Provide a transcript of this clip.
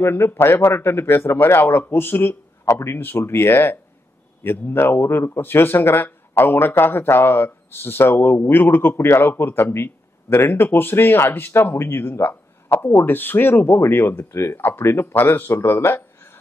பயபரட்டன்னு பேசுற மாதிரி அவளை கொசுறு அப்படின்னு சொல்றிய, என்ன ஒரு இருக்கும். சிவசங்கரன் அவன் உனக்காக உயிர் கொடுக்கக்கூடிய அளவுக்கு ஒரு தம்பி, இந்த ரெண்டு கொசுரையும் அடிச்சுட்டா முடிஞ்சுதுங்க. அப்போ உன்னுடைய சுயரூபம் வெளியே வந்துட்டு அப்படின்னு பலர் சொல்றதுல.